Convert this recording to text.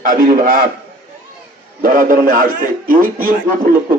আবির্ভাব ধরাধরণে আসছে, এই দিন উপলক্ষ।